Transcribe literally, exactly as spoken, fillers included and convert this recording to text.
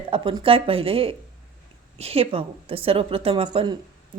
आपण काय पाहिलं हे हे पाहू. तर सर्वप्रथम आपण.